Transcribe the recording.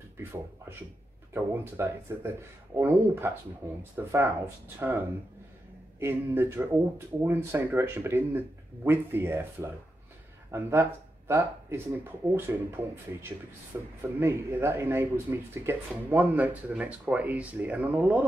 Before I should go on to that, is that on all Paxman horns, the valves turn in the all in the same direction, but with the airflow, and that is also an important feature, because for me that enables me to get from one note to the next quite easily. And on a lot